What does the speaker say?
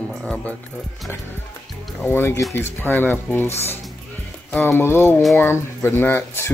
My eye back up. I want to get these pineapples a little warm, but not too.